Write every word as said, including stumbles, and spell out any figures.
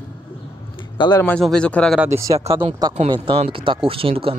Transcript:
Galera, mais uma vez eu quero agradecer a cada um que tá comentando, que tá curtindo o canal.